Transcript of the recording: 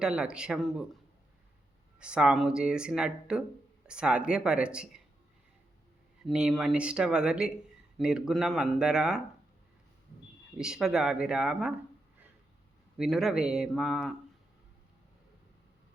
లక్ష్యంబు సాముజేసినట్టు సాధ్యపరచి నియమనిష్ట వదలి నిర్గుణమందరా విశ్వదాభిరామ వినురవేమ.